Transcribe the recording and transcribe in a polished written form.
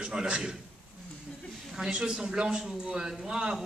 شنو الأخير. Quand les choses sont blanches ou noires.